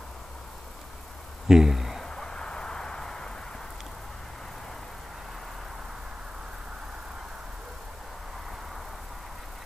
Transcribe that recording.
예.